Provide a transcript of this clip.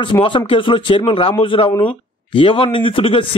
మోసం కేసులో chairman రామోజీరావును A1 నిందితుడిగా.